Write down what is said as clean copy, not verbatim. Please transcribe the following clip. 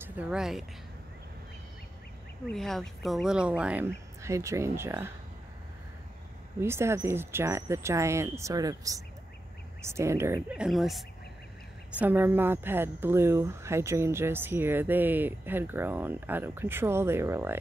To the right, we have the little lime hydrangea. We used to have these the giant sort of standard endless summer mophead blue hydrangeas here. They had grown out of control. They were